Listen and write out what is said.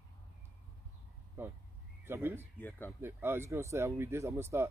Go on. Shall I read this? Yeah, come. Yeah, I was just gonna say, I will read this. I'm gonna start.